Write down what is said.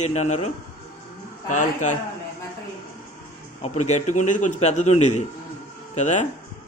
ఏంటన్నారు? కాలు అప్పుడు గట్టిగా ఉండేది, కొంచెం పెద్దది ఉండేది కదా.